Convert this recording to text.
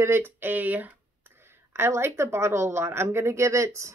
Give it a, I like the bottle a lot. I'm going to give it